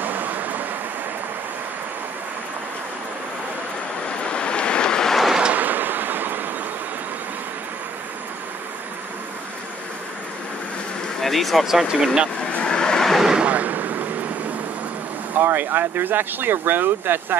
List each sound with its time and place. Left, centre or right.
0.0 s vehicle: right
4.3 s vehicle: left
5.1 s vehicle: centre
5.5 s a sound: right
11.1 s speech: centre
11.7 s speech: centre
12.5 s a sound: centre
13.4 s a sound: right
15.4 s speech: right